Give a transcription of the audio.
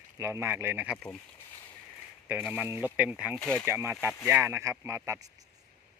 ร้อนมากเลยนะครับผม เติมน้ำมันรถเต็มถังเพื่อจะมาตัดหญ้านะครับ มาตัด